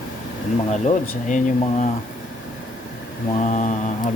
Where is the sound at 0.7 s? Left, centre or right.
Left.